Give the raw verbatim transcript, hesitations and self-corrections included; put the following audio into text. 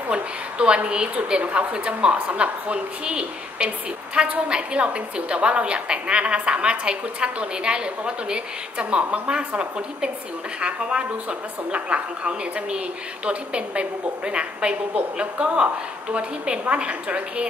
คนตัวนี้จุดเด่นของเขาคือจะเหมาะสำหรับคนที่เป็นสิว ถ้าช่วงไหนที่เราเป็นสิวแต่ว่าเราอยากแต่งหน้านะคะ สามารถใช้ cushion ตัวนี้ได้เลย เพราะว่าตัวนี้จะเหมาะมากๆสำหรับคนที่เป็นสิวนะคะ เพราะว่าดูส่วนผสมหลักๆของเขาเนี่ยจะมีตัวที่เป็นใบบัวบกด้วยนะ ใบบัวบก แล้วก็ตัวที่เป็นว่านหางจระเข้